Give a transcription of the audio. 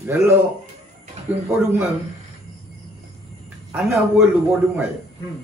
Délo, kíngkodungém, ané abué lubodungai.